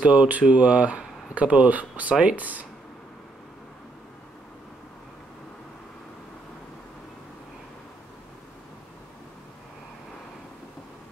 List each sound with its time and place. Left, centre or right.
0.0 s speech: right